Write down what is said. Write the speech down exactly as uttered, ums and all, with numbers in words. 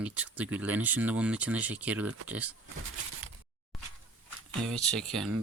Çıktı güllerin. Şimdi bunun içine şekeri dökeceğiz. Evet, şekerini.